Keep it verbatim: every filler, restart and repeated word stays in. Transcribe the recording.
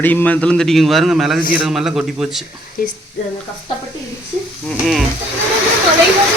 அடிமரத்துலேருந்து அடிக்குங்க பாருங்க, மிளகு சீரகம் எல்லாம் கொட்டி போச்சு. கஷ்டப்பட்டு இடிச்சு. ம் ம்.